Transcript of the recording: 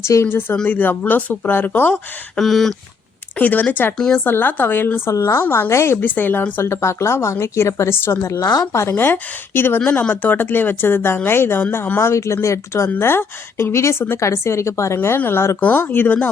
Changes வந்து இது அவ்வளோ சூப்பராக இருக்கும். இது வந்து சட்னியும் சொல்லலாம், துவையல்னு சொல்லலாம். வாங்க எப்படி செய்யலாம்னு சொல்லிட்டு பார்க்கலாம். வாங்க கீரை பறிச்சுட்டு வந்துடலாம். பாருங்கள், இது வந்து நம்ம தோட்டத்திலே வச்சது தாங்க. இதை வந்து அம்மா வீட்டிலேருந்து எடுத்துகிட்டு வந்தேன். நீங்கள் வீடியோஸ் வந்து கடைசி வரைக்கும் பாருங்கள், நல்லாயிருக்கும். இது வந்து.